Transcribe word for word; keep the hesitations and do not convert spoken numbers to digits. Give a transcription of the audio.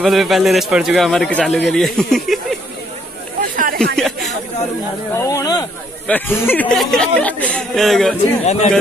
मतलब पहले रश पड़ चुका है हमारे कचालू के लिए। ये देखो।